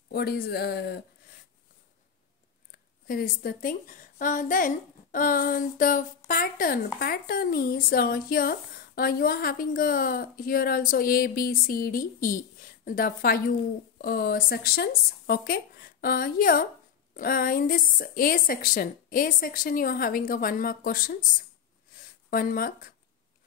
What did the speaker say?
What is here is the thing. Then the pattern is here you are having here also A, B, C, D, E, the five sections. Okay, here in this A section you are having a 1 mark questions, 1 mark.